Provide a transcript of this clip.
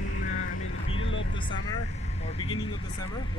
I mean, middle of the summer or beginning of the summer.